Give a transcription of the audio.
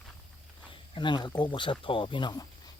อันนั้นก็กกบักสะตอพี่น้อง